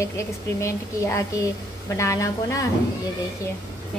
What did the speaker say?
एक एक्सपेरिमेंट किया कि बनाना को ना, ये देखिए।